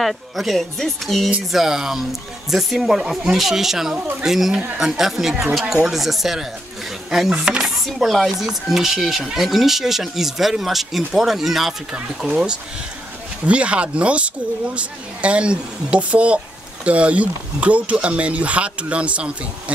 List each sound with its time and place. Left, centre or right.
0.0 s speech: centre
7.2 s speech: centre
7.6 s chopping: centre
8.4 s speech: centre
12.2 s speech: centre
13.5 s speech: right